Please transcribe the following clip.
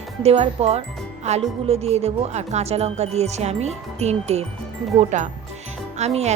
দেওয়ার পর আলুগুলো দিয়ে দেবো, আর কাঁচা লঙ্কা দিয়েছি আমি 3টে গোটা। আমি।